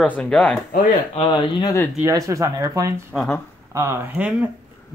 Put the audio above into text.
Interesting guy. Oh yeah, you know the de-icers on airplanes? Uh-huh. Him.